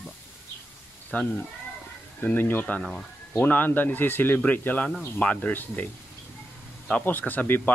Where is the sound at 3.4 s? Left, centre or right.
Left.